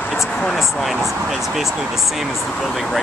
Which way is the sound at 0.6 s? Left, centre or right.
Centre.